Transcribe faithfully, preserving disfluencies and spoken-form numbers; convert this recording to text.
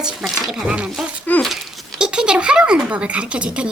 멋지게 변하는데 음, 이 캔디를 활용하는 법을 가르쳐 줄 테니.